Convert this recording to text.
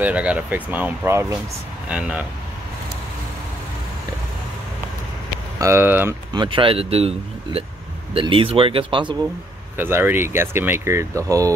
I gotta fix my own problems, and I'm gonna try to do the least work as possible, because I already gasket makered the whole